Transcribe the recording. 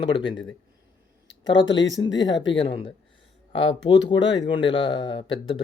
పడిపోయింది ఇది. తర్వాత లేచింది, హ్యాపీగానే ఉంది. ఆ పోతు కూడా ఇదిగోండి ఇలా పెద్ద.